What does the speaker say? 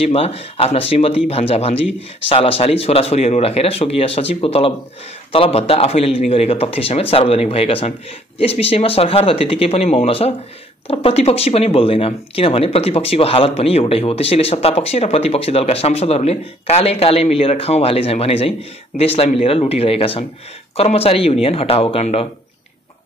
सचिवमा आफ्ना श्रीमती, भान्जा भान्जी, साला साली, छोराछोरीहरू राखेर स्वकीय सचिवको तलब भत्ता आफैले लिने गरेका तथ्य समेत सार्वजनिक भएका छन्। यस विषयमा सरकार त त्यतिकै पनि मौन छ, तर प्रतिपक्षी पनि बोल्दैन, किनभने प्रतिपक्षीको हालत पनि एउटै हो। त्यसैले सत्तापक्षी र प्रतिपक्षी दलका सांसदहरूले काले काले मिलेर खाउँ भाले झैँ भने झैँ देशलाई मिलेर लुटिरहेका छन्। कर्मचारी युनियन हटाओ काण्ड।